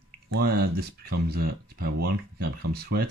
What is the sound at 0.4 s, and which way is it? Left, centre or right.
Speech, right.